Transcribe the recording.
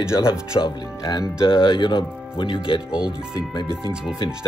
I love traveling, and you know, when you get old, you think maybe things will finish.